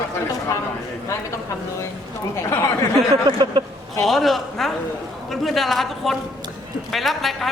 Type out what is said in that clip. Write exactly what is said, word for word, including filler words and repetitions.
ไม่ต้องทำไม่ไม่ต้องทำเลยต้องแข่ง ขอเถอะนะ เพื่อนๆดาราทุกคน ไปรับรายการ